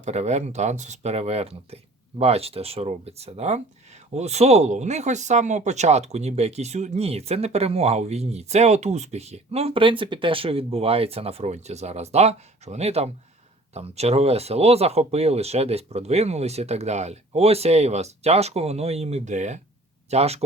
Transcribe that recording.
Перевернута, Ансус перевернутий. Бачите, що робиться, да? У Соло, у них ось з самого початку ніби якісь. Ні, це не перемога у війні, це от успіхи. Ну, в принципі, те, що відбувається на фронті зараз, да? Що вони там чергове село захопили, ще десь продвинулись і так далі. Ось Ейвас, тяжко воно їм іде. Тяжко.